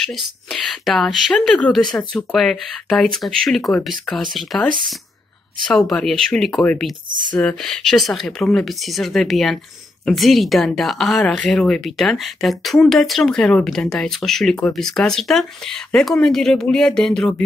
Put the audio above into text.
და შემდეგ, როდესაც უკვე დაიწყებს შვილიკოების გაზრდას, საუბარია შვილიკოების შესახებ, რომლებიც იზრდებიან ძირიდან და არა ღეროებიდან და თუნდაც რომ ღეროებიდან დაიწყოს შვილიკოების გაზრდა, რეკომენდირებულია.